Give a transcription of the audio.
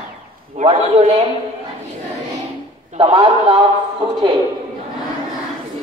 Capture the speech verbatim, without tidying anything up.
What is your name? તમારું નામ શું છે?